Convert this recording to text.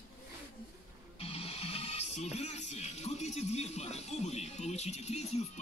Суперакция! Купите две пары обуви, получите третью в